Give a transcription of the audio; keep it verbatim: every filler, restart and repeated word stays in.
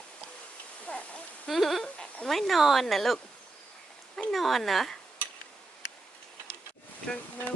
ไม่นอนนะลูก ไม่นอนนะ Don't know.